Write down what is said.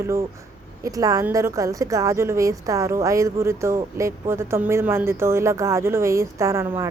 ఇట్లా అందరూ కలిసి గాజులు వేస్తారు. ఐదుగురితో లేకపోతే 9 మందితో ఇలా గాజులు వేయిస్తారనమాట.